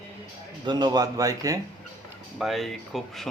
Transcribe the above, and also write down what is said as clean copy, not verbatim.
ধন্যবাদ ভাইকে, ভাই খুব।